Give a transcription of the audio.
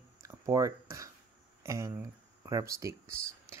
Pork, and crab sticks.